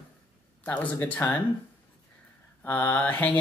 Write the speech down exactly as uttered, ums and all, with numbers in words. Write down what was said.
That was a good time. Uh, hanging.